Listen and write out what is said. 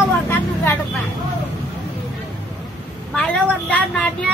உக்காந்து கிடப்பேன். மழை வந்தா நானே.